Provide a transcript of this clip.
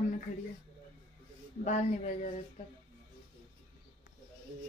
सामने खड़ी है, बाल नहीं बजा रहा तक।